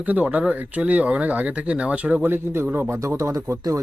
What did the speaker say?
কিন্তু order actually অনেক আগে থেকে নেওয়া ছিল বলেই কিন্তু এগুলো বাধ্যগত আমাদের করতে হয়েছে।